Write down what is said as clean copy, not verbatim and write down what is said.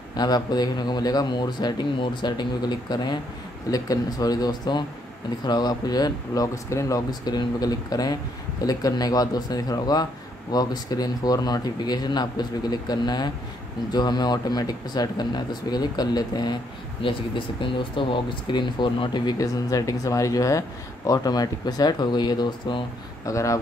यहाँ पे आपको देखने को मिलेगा मोर सेटिंग, मोर सेटिंग पे क्लिक करें। क्लिक करने सॉरी दोस्तों दिख रहा होगा आपको जो है लॉक स्क्रीन पे क्लिक करें। क्लिक करने के बाद दोस्तों दिख रहा होगा lock screen for notification, आपको इस पर क्लिक करना है। जो हमें ऑटोमेटिक पे सेट करना है तो इस पर क्लिक कर लेते हैं। जैसे कि देख सकते हैं दोस्तों lock screen for notification settings हमारी जो है ऑटोमेटिक पे सेट हो गई है दोस्तों। अगर आप।